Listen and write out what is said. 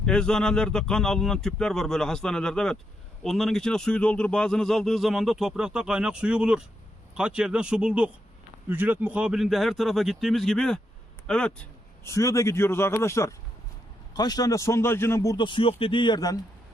Eczanelerde kan alınan tüpler var böyle hastanelerde, evet. Onların içine suyu doldurup ağzınız aldığı zaman da toprakta kaynak suyu bulur. Kaç yerden su bulduk. Ücret mukabilinde her tarafa gittiğimiz gibi evet suya da gidiyoruz arkadaşlar. Kaç tane sondajcının burada su yok dediği yerden.